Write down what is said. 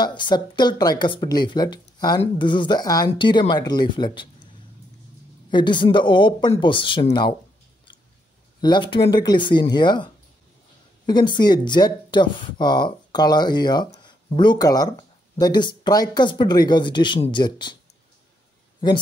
Septal tricuspid leaflet, and this is the anterior mitral leaflet. It is in the open position now. Left ventricle is seen here. You can see a jet of color here, blue color, that is tricuspid regurgitation jet. You can